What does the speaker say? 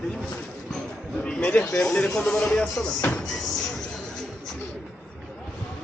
Melih, benim telefon numaramı yazsana.